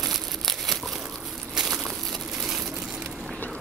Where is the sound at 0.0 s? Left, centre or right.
Centre.